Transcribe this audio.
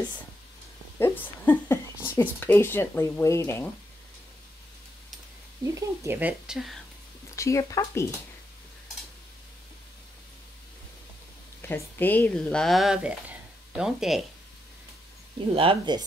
Oops, she's patiently waiting. You can give it to your puppy because they love it, don't they? You love this.